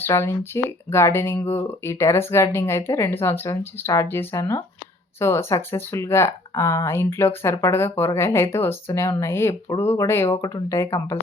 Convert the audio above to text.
సంవత్సరాల నుంచి గార్డెనింగు, ఈ టెర్రస్ గార్డెనింగ్ అయితే 2 సంవత్సరాల నుంచి స్టార్ట్ చేశాను. సో, సక్సెస్ఫుల్గా ఇంట్లోకి సరిపడగా కూరగాయలైతే వస్తూనే ఉన్నాయి. ఎప్పుడూ కూడా ఏవో ఒకటి ఉంటాయి కంపల్సరీ.